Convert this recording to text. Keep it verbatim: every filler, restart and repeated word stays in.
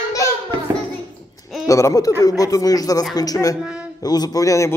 Dobra, bo to, bo to my już zaraz kończymy uzupełnianie.